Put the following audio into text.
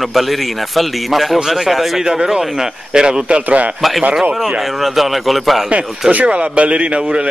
Ballerina fallita, ma fosse stata Evita Peron era tutt'altra parrocchia. Ma Evita Peron era una donna con le palle. Faceva la ballerina pure lei.